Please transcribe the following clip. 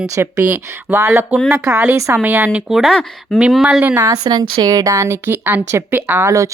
చెప్పి వాళ్ళకున్న ఖాళీ సమయాన్ని కూడా మిమ్మల్ని నాశనం చేయడానికి అని చెప్పి.